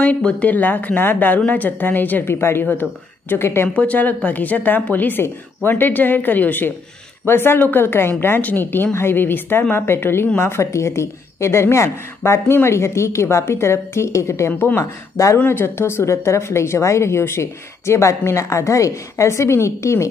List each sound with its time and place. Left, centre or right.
0.0 s a woman's voice: centre
3.6 s a woman's voice: centre; by 14.5 s left
14.5 s a woman's voice: left
14.8 s a woman's voice: left
15.3 s a woman's voice: left